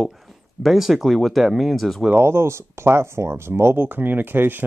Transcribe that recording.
Basically what that means is with all those platforms, mobile communication,